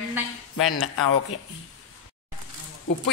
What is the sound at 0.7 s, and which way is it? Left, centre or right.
Speech, left.